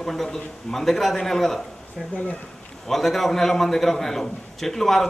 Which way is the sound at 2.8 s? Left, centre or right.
Centre.